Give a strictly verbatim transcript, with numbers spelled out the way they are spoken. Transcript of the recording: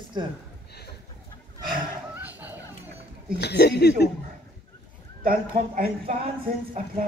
Ich ziehe mich um. Dann kommt ein Wahnsinnsapplaus.